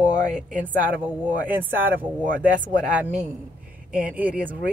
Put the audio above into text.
Inside of a war, inside of a war. That's what I mean. And it is real.